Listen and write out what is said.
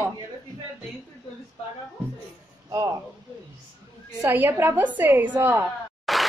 Ela estiver dentro, então eles pagam a vocês. Ó. Isso aí é pra vocês, ó.